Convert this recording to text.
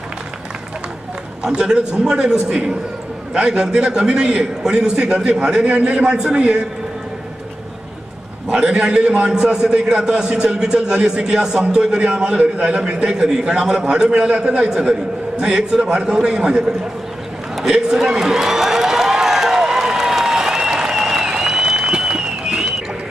आमच्याकडे झुंबड आहे नुसती, काय गर्दीला कमी नाहीये, पण ही नुसती गर्दी भाड्याने आणलेली माणसं नाहीये. भाड्याने आणलेली माणसं असते तर इकडे आता अशी चलबिचल झाली असती की आज संपतोय घरी, आम्हाला घरी जायला मिळतंय घरी, कारण आम्हाला भाडं मिळालं आता जायचं घरी. नाही, एक सुद्धा भाडखाऊ नाही माझ्याकडे, एक सुद्धा नाहीये.